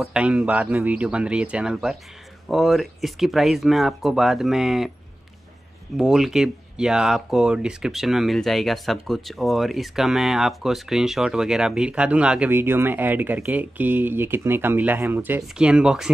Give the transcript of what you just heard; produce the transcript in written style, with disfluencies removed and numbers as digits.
Time बाद में video बन रही है चैनल पर। और इसकी प्राइस मैं आपको बाद में बोल के या आपको डिस्क्रिप्शन में मिल जाएगा सब कुछ। और इसका मैं आपको स्क्रीनशॉट वगैरह भी दिखा दूंगा आगे वीडियो में ऐड करके कि ये कितने का मिला है मुझे। इसकी अनबॉक्सिंग।